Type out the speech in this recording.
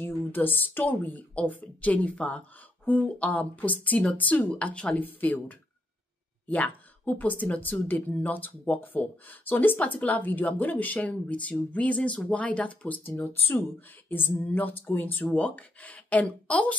You the story of Jennifer, who Postinor 2 actually failed. Yeah, who Postinor 2 did not work for. So in this particular video, I'm going to be sharing with you reasons why that Postinor 2 is not going to work, and also